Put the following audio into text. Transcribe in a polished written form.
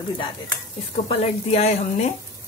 भी डाल देते। इसको पलट दिया है हमने।